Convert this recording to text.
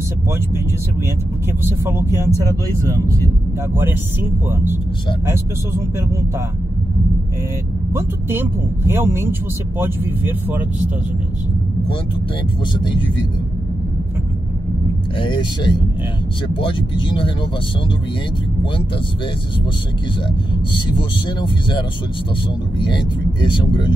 Você pode pedir esse reentry, porque você falou que antes era 2 anos e agora é 5 anos. Certo. Aí as pessoas vão perguntar, quanto tempo realmente você pode viver fora dos Estados Unidos? Quanto tempo você tem de vida? É esse aí. Você pode pedir a renovação do reentry quantas vezes você quiser. Se você não fizer a solicitação do reentry, esse é um grande